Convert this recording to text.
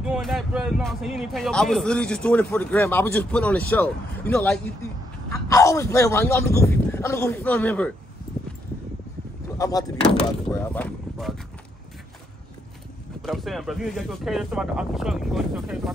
Doing that, bro, you know what I'm saying? You didn't pay your bills. I was literally just doing it for the gram. I was just putting on a show. You know, like, I always play around. You know, I'm the goofy family member. I'm about to be fucked, bro. I'm about to be fucked. But I'm saying, bro, if you need to get your case out the truck, you can go get your case out.